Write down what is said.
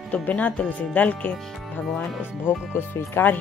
तो बिना तुलसी दल के भगवान उस भोग को स्वीकार ही।